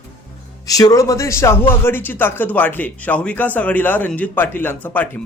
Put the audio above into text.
शिरोळमध्ये शाहू आघाडीची ताकद वाढली. शाहू विकास आघाडीला रणजित पाटील यांचा पाठिंबा.